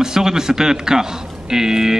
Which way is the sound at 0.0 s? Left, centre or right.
Centre.